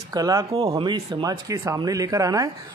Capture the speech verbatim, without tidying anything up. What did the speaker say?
कला को हमें इस समाज के सामने लेकर आना है।